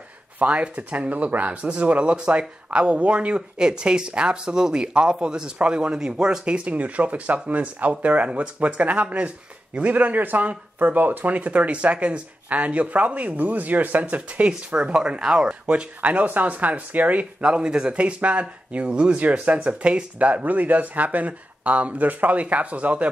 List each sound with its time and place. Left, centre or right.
0.4 s speech: right
17.4 s speech: centre